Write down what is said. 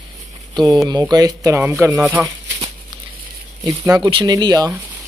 तो मौका एहतराम करना था, इतना कुछ नहीं लिया।